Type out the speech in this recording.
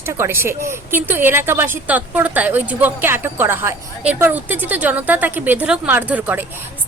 করে সে, কিন্তু এলাকাবাসীর তৎপরতায় ওই যুবককে আটক করা হয়। এরপর উত্তেজিত জনতা তাকে বেধড়ক মারধর করে।